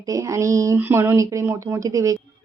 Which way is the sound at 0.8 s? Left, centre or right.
Right.